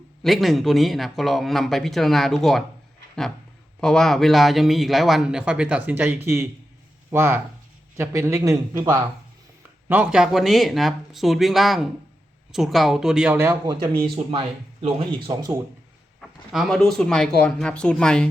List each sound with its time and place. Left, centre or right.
0.2 s speech: centre
3.8 s speech: centre
14.3 s speech: right
16.5 s speech: centre